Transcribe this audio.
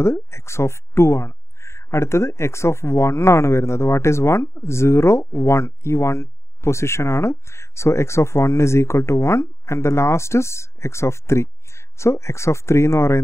X of 2 ആണ്. അടുത്തത് X of 1 ആണ് വരുന്നത്. What is 1? 0 1, ഈ 1 പൊസിഷൻ ആണ്. So x of 1 is equal to 1 and the last is x of 3. So x of 3 എന്ന് പറയുന്നത്.